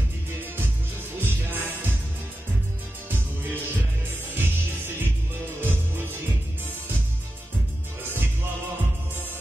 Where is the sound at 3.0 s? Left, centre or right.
Right.